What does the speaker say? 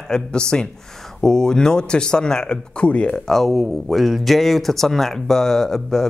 بالصين، وال Note تصنع بكوريا، أو ال J تتصنع.